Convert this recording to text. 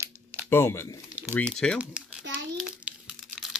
Bowman Retail. Daddy.